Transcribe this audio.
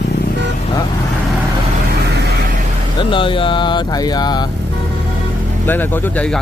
Đó. Đến nơi thầy đây là cô chú chị gần.